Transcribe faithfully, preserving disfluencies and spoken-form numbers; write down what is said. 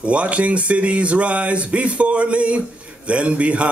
Watching cities rise before me, then behind.